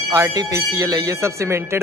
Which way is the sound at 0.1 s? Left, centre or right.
Centre.